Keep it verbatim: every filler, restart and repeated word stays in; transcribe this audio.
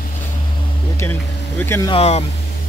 We can we can um.